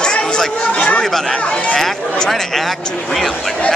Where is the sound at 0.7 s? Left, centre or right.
Left.